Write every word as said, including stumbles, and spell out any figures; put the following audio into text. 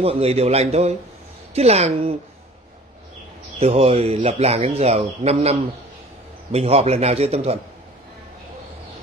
Mọi người đều lành thôi. Chứ làng từ hồi lập làng đến giờ năm năm mình họp lần nào chưa Tâm Thuận?